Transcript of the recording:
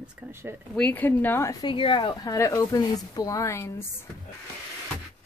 It's kind of shit. We could not figure out how to open these blinds.